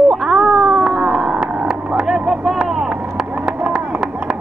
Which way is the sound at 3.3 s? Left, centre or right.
Right.